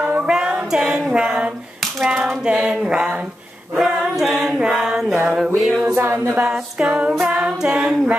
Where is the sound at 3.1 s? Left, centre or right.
Right.